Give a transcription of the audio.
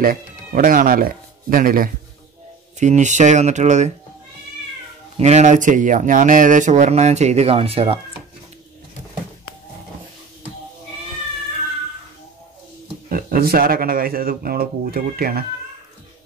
ഇവിടെ കാണാല്ലേ, ഇതുണ്ടല്ലേ ഫിനിഷായി വന്നിട്ടുള്ളത്. ഇങ്ങനെയാണ് അത് ചെയ്യുക. ഞാൻ ഏകദേശം ഒരെണ്ണം ഞാൻ ചെയ്ത് കാണിച്ചു തരാം. അത് സാറാക്കണ്ട കാര്യം, അത് നമ്മളെ പൂച്ചക്കുട്ടിയാണ്.